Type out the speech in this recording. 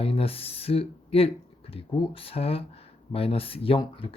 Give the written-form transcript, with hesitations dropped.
마이너스 1 그리고 4 마이너스 0 이렇게.